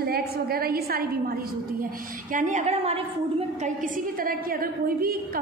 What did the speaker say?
Legs वगैरह ये सारी बीमारी होती हैं। यानी अगर हमारे फूड में कहीं किसी भी तरह की अगर कोई भी